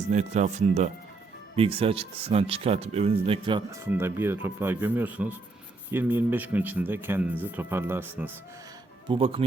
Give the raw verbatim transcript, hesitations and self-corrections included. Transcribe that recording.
Etrafında bilgisayar çıktısından çıkartıp evinizin etrafında bir yere toprağa gömüyorsunuz. yirmi yirmi beş gün içinde kendinizi toparlarsınız. Bu bakımı